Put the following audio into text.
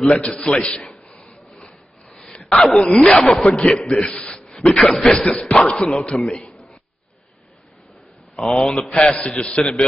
Legislation. I will never forget this because this is personal to me. On the passage of Senate Bill